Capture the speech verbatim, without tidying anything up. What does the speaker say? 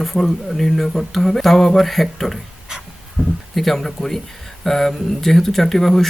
ক্ষেত্রফল নির্ণয় করতে হবে, তাও আবার হেক্টরে। থেকে আমরা করি। যেহেতু চারটি বাহু।